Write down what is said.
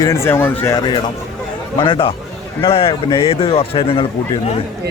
Experience ഞങ്ങൾ share ചെയ്യണം. മനേട്ടാ, നിങ്ങളെ പിന്നെ ഏത് വർഷമായിരുന്നു നിങ്ങൾ പൂട്ടിയിരുന്നത്?